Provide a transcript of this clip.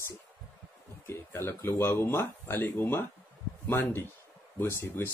Okey, kalau keluar rumah, balik rumah, mandi, bersih-bersih.